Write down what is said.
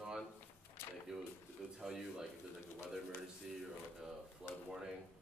On, like it'll tell you like if there's like a weather emergency or like a flood warning.